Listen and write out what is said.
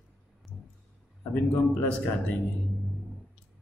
अब इनको हम प्लस कर देंगे।